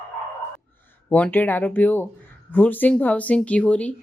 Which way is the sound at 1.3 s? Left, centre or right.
Left.